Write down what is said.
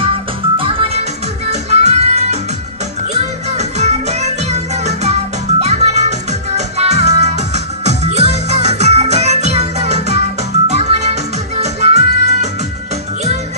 Dam olamiz kunduzlar. Yulduzlarmiz yulduzlar, dam olamiz kunduzlar. Yulduzlarmiz yulduzlar, dam olamiz kunduzlar.